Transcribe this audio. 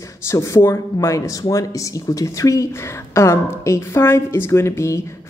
So 4 minus 1 is equal to 3. A5 is going to be